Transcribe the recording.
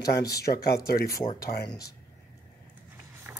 Times, struck out 34 times.